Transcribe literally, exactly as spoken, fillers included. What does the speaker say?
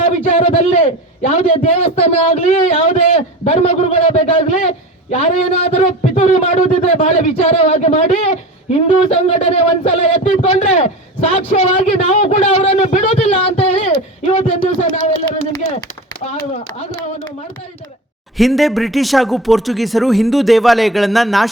ವಿಚಾರದಲ್ಲಿ ಯಾವುದೇ ದೇವಸ್ಥಾನ ಆಗ್ಲಿ, ಯಾವುದೇ ಧರ್ಮಗುರುಗಳ ಬೇಕಾಗ್ಲಿ, ಯಾರೇನಾದರೂ ಪಿತೂರಿ ಮಾಡುವುದಿದ್ರೆ ಬಹಳ ವಿಚಾರವಾಗಿ ಮಾಡಿ. ಹಿಂದೂ ಸಂಘಟನೆ ಒಂದ್ಸಲ ಎತ್ತಿಟ್ಕೊಂಡ್ರೆ ಸಾಕ್ಷ್ಯವಾಗಿ ನಾವು ಕೂಡ ಅವರನ್ನು ಬಿಡುವುದಿಲ್ಲ ಅಂತ ಹೇಳಿ ಇವತ್ತಿನ ದಿವಸ ನಾವೆಲ್ಲರೂ ನಿಮ್ಗೆ ಆ- ಆಗ್ರಹವನ್ನು ಮಾಡ್ತಾ ಇದ್ದೇವೆ. ಹಿಂದೆ ಬ್ರಿಟಿಷ್ ಹಾಗೂ ಪೋರ್ಚುಗೀಸರು ಹಿಂದೂ ದೇವಾಲಯಗಳನ್ನು ನಾಶ.